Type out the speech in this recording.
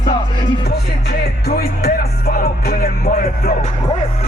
I to się dzieje tu i teraz, falą płynie moje flow. Moje.